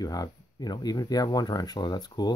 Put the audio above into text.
You have, you know, even if you have one tarantula, that's cool.